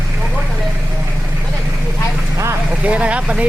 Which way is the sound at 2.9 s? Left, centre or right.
Centre.